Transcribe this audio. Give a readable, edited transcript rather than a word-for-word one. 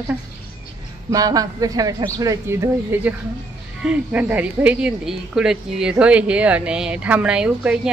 માં વાંક બેઠા બેઠા ખુડચી ધોઈ છે. જો ગંધારી ભરી ને એ ખુડચી એ ધોઈ છે અને ઠામણા એવું કઈ.